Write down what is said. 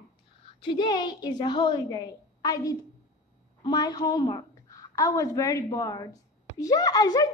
Today is a holiday. I did my homework. I was very bored. جاء.